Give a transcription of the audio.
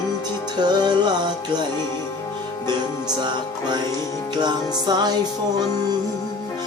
ที่เธอลาไกล เดินจากไปกลางสายฝน